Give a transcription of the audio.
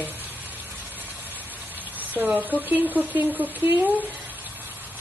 So cooking, cooking, cooking.